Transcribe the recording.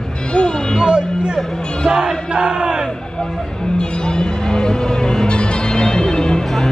1, 2, 3, Sai, sai!